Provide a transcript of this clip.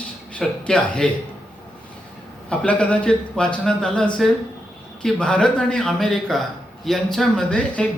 शक्य आहे. आपल्या कदाचित वाचनात आलं असेल की भारत आणि अमेरिका यांच्यामध्ये एक